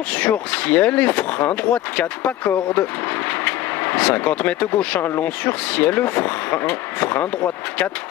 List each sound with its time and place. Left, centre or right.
0.1 s speech: left